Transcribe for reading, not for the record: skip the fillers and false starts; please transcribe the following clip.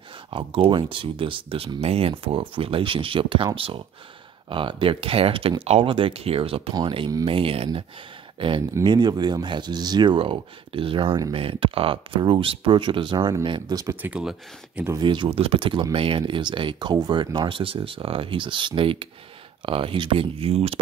are going to this man for relationship counsel. They're casting all of their cares upon a man, and many of them has zero discernment. Through spiritual discernment, this particular individual, this particular man is a covert narcissist. He's a snake. He's being used.